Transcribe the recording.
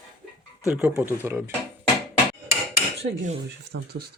Tylko po to to robi. Przegięło się w tamtą stronę.